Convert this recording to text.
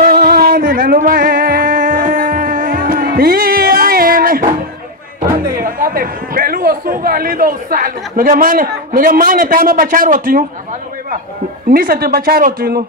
Dina lubéi. Iya, iya. Peludo suga lidoun salu. Nuguya mane, nuguya mane tama bacharuatiñu. Míseti bacharuatiñu.